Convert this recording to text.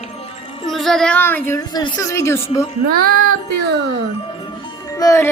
Muza devam ediyoruz. Hırsız videosu bu. Ne yapıyorsun? Böyle.